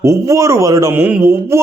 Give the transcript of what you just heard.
ஒவ்வொரு வருடமும் ஒவ்வொரு